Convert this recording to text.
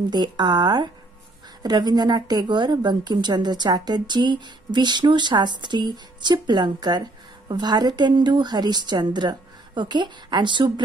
They are Rabindranath Tagore, Bankim Chandra Chatterjee, Vishnu Shastri Chiplunkar, Bharatendu Harishchandra, okay, and